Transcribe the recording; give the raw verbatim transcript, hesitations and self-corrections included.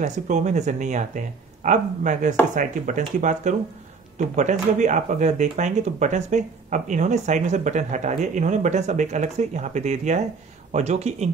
Classic pro में नजर नहीं आते हैं। अब मैं अगर इसके साइड के बटन्स की बात करूं तो बटन्स में भी आप अगर देख पाएंगे तो बटन्स पे अब इन्होंने साइड में से बटन हटा दिया, इन्होंने बटन्स अब एक अलग से यहाँ पे दे दिया है और जो कि।